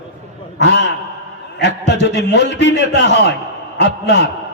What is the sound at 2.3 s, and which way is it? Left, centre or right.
A man's voice, left.